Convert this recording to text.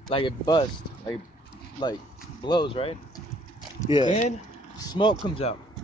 Like it busts, like blows, right? Yeah. Then smoke comes out.